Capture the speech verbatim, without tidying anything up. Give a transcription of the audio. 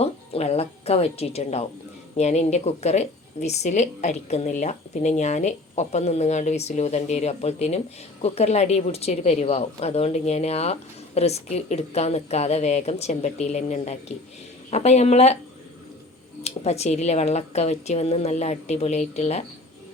വെള്ളമൊക്കെ വറ്റിയിട്ടുണ്ടാവും. ഞാൻ എന്റെ കുക്കർ വിസിൽ അടിക്കുന്നില്ല. പിന്നെ ഞാൻ ഒപ്പം നിന്നുങ്ങാണ്ട് വിസിൽ ഊതേണ്ടി വരും. അപ്പോഴത്തേനും കുക്കറിൽ അടി പിടിച്ചൊരു പരിവാവും. അതുകൊണ്ട് ഞാൻ ആ റിസ്ക് എടുക്കാൻ നിൽക്കാതെ വേഗം ചെമ്പട്ടിയിൽ തന്നെ ഉണ്ടാക്കി. അപ്പം നമ്മളെ പച്ചരിയിലെ വെള്ളമൊക്കെ വറ്റി വന്ന് നല്ല അടിപൊളിയായിട്ടുള്ള.